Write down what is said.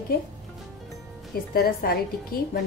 इस तरह सारी टिक्की बना।